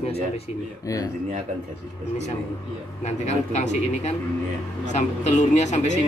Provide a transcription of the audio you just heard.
Sampai sini. Iya. Nantinya akan jadi seperti ini. Ini sambung. Nanti kan tukang si ini kan Ini. Sampai telurnya sampai sini.